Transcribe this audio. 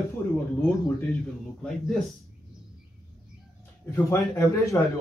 Therefore, your load voltage will look like this. If you find average value